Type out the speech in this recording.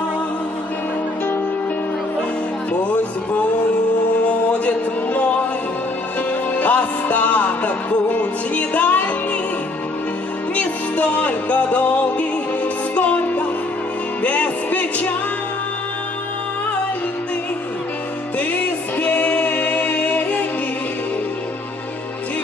Пусть будет мой остаток путь не дальний, не столько долгий, сколько беспечальный. Ты сбереги.